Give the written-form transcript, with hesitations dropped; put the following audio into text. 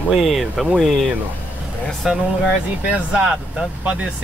Tamo indo, tamo indo. Pensa num lugarzinho pesado, tanto pra descer.